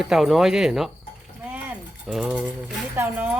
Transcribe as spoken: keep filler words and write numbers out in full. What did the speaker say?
เต่าน้อยเด้เนาะ แม่น เออ ตัวนี้เต่าน้